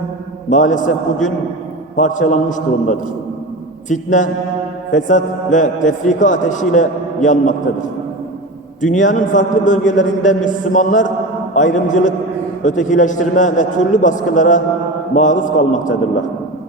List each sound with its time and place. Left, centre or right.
0.5 s a man's voice: left
3.8 s a man's voice: left